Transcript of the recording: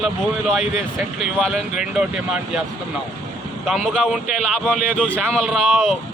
భూమిలో 5 సెంట్లు ఇవ్వాలని రెండో డిమాండ్ చేస్తున్నాం. దమ్ముగా ఉంటే లాభం లేదు శ్యామలరావు.